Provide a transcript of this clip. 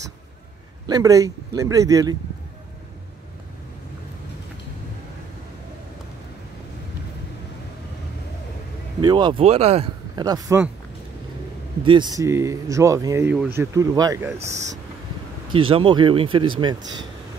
Lembrei dele. Meu avô era fã desse jovem aí, o Getúlio Vargas, que já morreu, infelizmente.